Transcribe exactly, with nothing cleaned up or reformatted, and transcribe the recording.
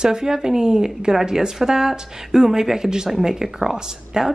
So if you have any good ideas for that, ooh, maybe I could just like make a cross. That would